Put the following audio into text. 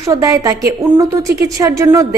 দেয় তাকে উন্নত চিকিৎসার জন্য।